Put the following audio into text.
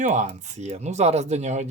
Нюанс є. Ну, зараз до нього.